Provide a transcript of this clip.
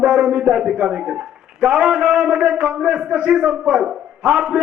आमदारांनी त्या ठिकाणी केलं. गावागावामध्ये काँग्रेस कशी संपल हा.